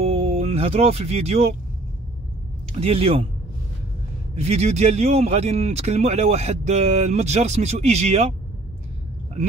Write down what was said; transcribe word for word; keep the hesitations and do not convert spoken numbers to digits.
ونهضروا في الفيديو ديال اليوم. الفيديو ديال اليوم غادي نتكلموا على واحد المتجر سميتو ايجيا.